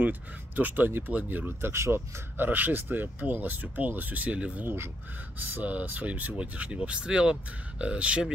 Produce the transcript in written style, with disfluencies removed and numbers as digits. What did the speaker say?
То, что они планируют. Так что рашисты полностью, полностью сели в лужу с своим сегодняшним обстрелом. С чем